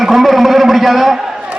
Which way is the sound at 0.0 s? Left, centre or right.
Centre.